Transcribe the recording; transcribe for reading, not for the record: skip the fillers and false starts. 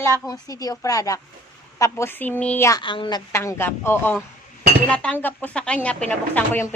Akong CDO product. Tapos si Mia ang nagtanggap. Oo. Pinatanggap ko sa kanya, pinabuksan ko yung